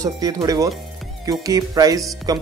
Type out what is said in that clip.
सकती है थोड़ी बहुत, क्योंकि प्राइस कम।